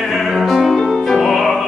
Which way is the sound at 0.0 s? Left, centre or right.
Centre.